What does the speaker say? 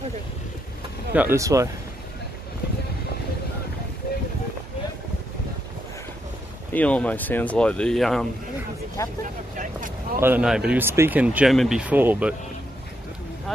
Go up this way. He almost sounds like the, I don't know, but he was speaking German before, but.